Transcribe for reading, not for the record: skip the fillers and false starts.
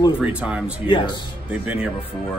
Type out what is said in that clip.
Three times here. Yes. They've been here before.